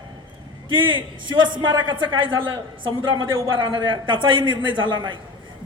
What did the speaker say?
की शिवस्मारकाचं काय झालं, समुद्रामध्ये उभा राहणाऱ्या, त्याचाही निर्णय झाला नाही.